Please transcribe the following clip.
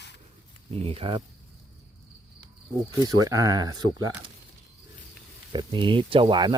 นี่ครับ ลูกที่สวยสุกแล้ว แบบนี้จะหวาน